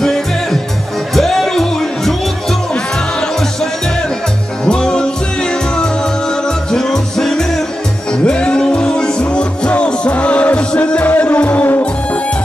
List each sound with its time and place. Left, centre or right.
0.0 s music: centre
4.6 s music: centre
8.1 s music: centre